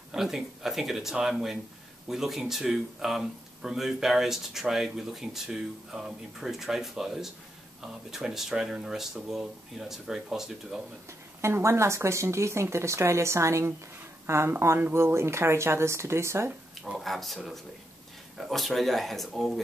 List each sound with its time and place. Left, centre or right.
0.1 s speech: centre
11.4 s speech: right
16.8 s speech: centre